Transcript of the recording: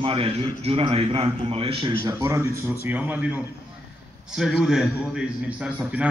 Marija Đurana i Branku Malešević za porodicu i omladinu, sve ljude ovde iz Ministarstva finansija.